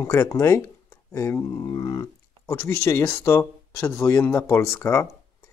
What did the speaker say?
Konkretnej. Oczywiście jest to przedwojenna Polska.